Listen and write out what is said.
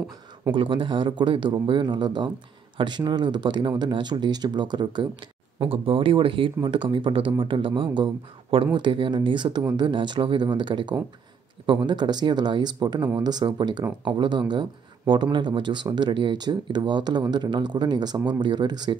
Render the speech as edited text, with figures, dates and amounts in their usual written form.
உங்களுக்கு வந்து ஹேருக்கு கூட இது ரொம்பவே நல்லது தான். அடிஷ்னலாக இது பார்த்திங்கன்னா வந்து natural DHT blogger இருக்குது. உங்கள் பாடியோட ஹீட் மட்டும் கம்மி பண்ணுறது மட்டும் இல்லாமல் உங்கள் உடம்புக்கு தேவையான நீர்சத்து வந்து நேச்சுரலாகவே இது வந்து கிடைக்கும். இப்போ வந்து கடைசியாக அதில் ஐஸ் போட்டு நம்ம வந்து சர்வ் பண்ணிக்கிறோம். அவ்வளோதாங்க, watermelon lemon juice வந்து ரெடி ஆயிடுச்சு. இது வாரத்தில் வந்து 2 நாள் கூட நீங்கள் சம்மர் முடிகிற வரைக்கும் சேர்த்து.